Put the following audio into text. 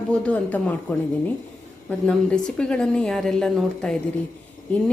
ಅಂತ ಮಾಡ್ಕೊಂಡಿದ್ದೀನಿ. ಮತ್ತು ನಮ್ಮ ರೆಸಿಪಿಗಳನ್ನು ಯಾರೆಲ್ಲ ನೋಡ್ತಾ ಇದ್ದೀರಿ, ಇನ್ನೂ.